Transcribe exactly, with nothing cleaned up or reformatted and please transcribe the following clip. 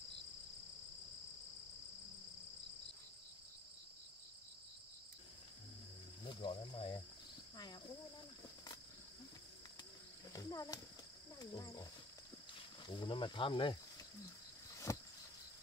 Nước rõ lắm mày. Mày à, ô nó này. Đâu đâu. Đâu. Ồ, nó mà tham đấy.